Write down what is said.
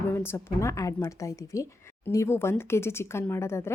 ಬೇವಿನ ಸೊಪ್ಪನ್ನು ಆ್ಯಡ್ ಮಾಡ್ತಾ ಇದ್ದೀವಿ. ನೀವು 1 kg chicken ಮಾಡೋದಾದರೆ.